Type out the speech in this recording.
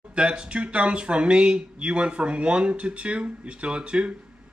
That's 2 thumbs from me. You went from 1 to 2. You still at 2?